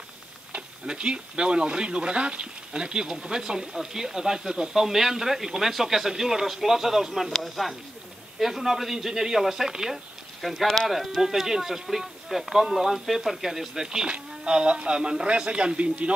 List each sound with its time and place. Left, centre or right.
0.5 s speech: right